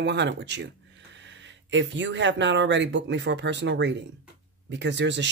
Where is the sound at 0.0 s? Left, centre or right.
Right.